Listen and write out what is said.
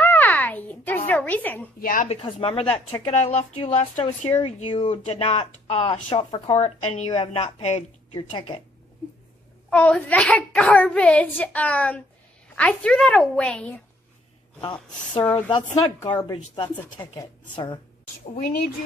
Why? There's no reason. Yeah, because remember that ticket I left you last I was here? You did not show up for court, and you have not paid your ticket. Oh, that garbage. I threw that away. Sir, that's not garbage. That's a ticket, sir. We need you.